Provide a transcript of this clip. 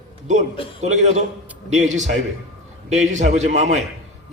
दोन. तो लगेच जातो, DIG साहेब आहे, DIG साहेबाचे मामा आहे.